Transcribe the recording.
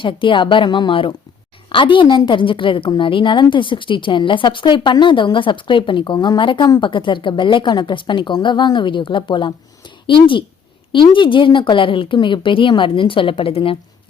சக்தி அபாரமாக மாறும். அது என்னன்னு தெரிஞ்சுக்கிறதுக்கு முன்னாடி நலம் 360 சேனலை சப்ஸ்கிரைப் பண்ணாதவங்க சப்ஸ்கிரைப் பண்ணிக்கோங்க. மறக்காம பக்கத்தில் இருக்க பெல் ஐக்கானை ப்ரெஸ் பண்ணிக்கோங்க. வாங்க வீடியோக்குள்ள போகலாம். இஞ்சி ஜீரண கோளாறுகளுக்கு மிகப்பெரிய மருந்துன்னு சொல்லப்படுதுங்க.